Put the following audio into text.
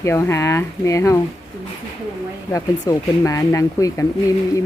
เที่ยวหาแม่เฮา ว่าเพิ่นโศกเพิ่นหมานนั่งคุยกันอุ้มอิม